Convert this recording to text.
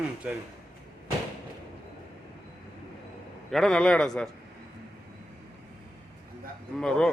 சரி, இடம் நல்ல இடம் சார். நம்ம.